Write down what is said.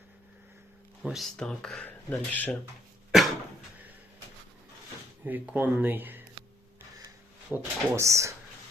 Ось так. Дальше віконний откос.